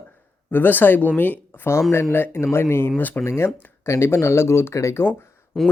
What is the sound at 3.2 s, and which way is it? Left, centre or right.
Speech, left.